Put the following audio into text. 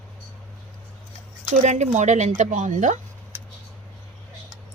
చూడండి మోడల్ ఎంత బాగుందో.